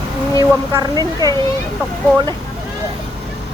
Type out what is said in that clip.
Ngiwam karnin kay tokko le.